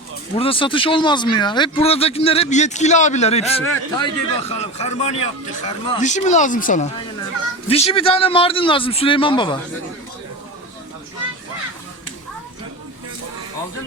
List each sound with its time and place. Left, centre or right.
0.3 s speech: centre